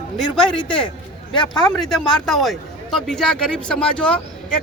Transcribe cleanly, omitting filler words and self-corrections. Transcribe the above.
નિર્ભય રીતે, બેફામ રીતે મારતા હોય તો બીજા ગરીબ સમાજો એ.